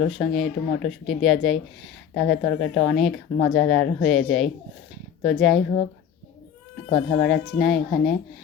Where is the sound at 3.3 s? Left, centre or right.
Left.